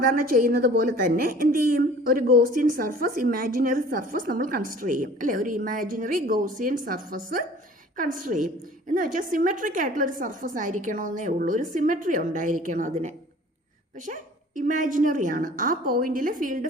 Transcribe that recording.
സാധാരണ ചെയ്യുന്നത് പോലെ തന്നെ എന്ത് ചെയ്യും? ഒരു Gaussian surface, imaginary surface നമ്മൾ കൺസിഡർ ചെയ്യും, അല്ലേ? ഒരു imaginary Gaussian surface consider ചെയ്യും. എന്ന് വെച്ചാൽ സിമെട്രിക് ആയിട്ടുള്ള ഒരു സർഫസ് ആയിരിക്കണമെന്നേ ഉള്ളൂ. ഒരു സിമെട്രി ഉണ്ടായിരിക്കണം അതിന്. പക്ഷേ ഇമാജിനറി ആണ്. ആ പോയിന്റിലെ ഫീൽഡ്.